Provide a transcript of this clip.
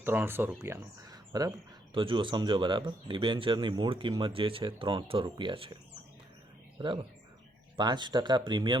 300 રૂપિયાનો, બરાબર? તો જુઓ, સમજો, બરાબર? ડિબેન્ચરની મૂળ કિંમત જે છે 300 રૂપિયા છે, બરાબર? 5% પ્રીમિયમ.